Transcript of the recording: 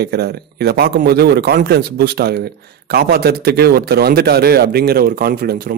கேட்குறாரு. இதை பார்க்கும்போது ஒரு கான்ஃபிடன்ஸ் பூஸ்ட் ஆகுது. காப்பாத்துறதுக்கு ஒருத்தர் வந்துட்டாரு அப்படிங்கிற ஒரு கான்ஃபிடன்ஸ்.